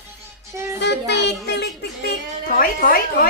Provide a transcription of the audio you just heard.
ติ๊กติ๊กติ๊กติ๊กติ๊กถอยถอยถอย